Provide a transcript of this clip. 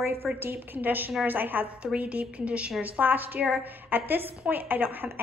For deep conditioners, I had 3 deep conditioners last year. At this point, I don't have